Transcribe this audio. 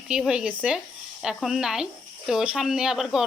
বিক্রি হয়ে গেছে, এখন নাই। তো সামনে আবার গরম।